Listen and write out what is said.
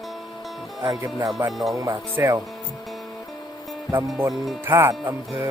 อ่างเก็บน้ำบ้านหนองหมากแซว ตำบลธาตุอำเภอ